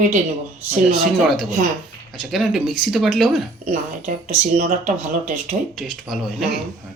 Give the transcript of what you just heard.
বেটে নেবো শিলনোড়াতে করে? হ্যাঁ। আচ্ছা, কেন এটা মিক্সিতে বাটলে হবে না? না, এটা একটা শিলনোড়াটা ভালো টেস্ট হয়। টেস্ট ভালো হয় নাকি?